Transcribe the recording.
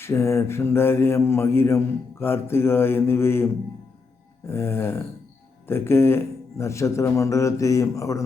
ഷണ്ഡാര്യം, മകിരം, കാർത്തിക എന്നിവയും തെക്കേ നക്ഷത്രമണ്ഡലത്തെയും അവിടെ.